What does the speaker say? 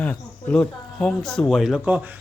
กเลิศห้องสวยแล้วก็